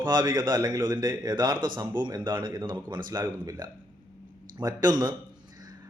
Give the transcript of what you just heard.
സ്വാഭാവികത അല്ലെങ്കിൽ അതിന്റെ യഥാർത്ഥ സംഭവം എന്താണ് എന്ന് നമുക്ക് മനസ്സിലാകുന്നുമില്ല. മറ്റൊന്ന്,